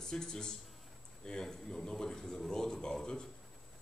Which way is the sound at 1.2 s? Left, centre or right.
Centre.